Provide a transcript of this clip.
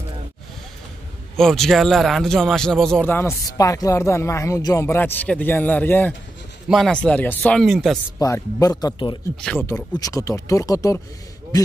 Xo'p, jigarlar, Andijon mashina bozoridamiz. Sparklardan Mahmudjon братишка deganlarga mana sizlarga son mingta Spark, bir qator, ikki qator, uch qator, to'rt qator.